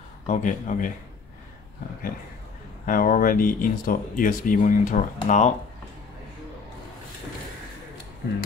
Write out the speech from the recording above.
Okay. I already installed USB monitor now.